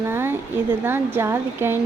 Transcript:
இதுதான் ஜாதிக்காயின்னு.